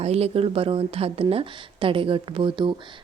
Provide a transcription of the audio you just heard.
ಕಾಯಿಲೆಗಳು ಬರುವಂತಹದ್ದನ್ನು ತಡೆಗಟ್ಬೋದು.